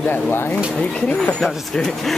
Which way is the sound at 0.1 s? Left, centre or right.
Left.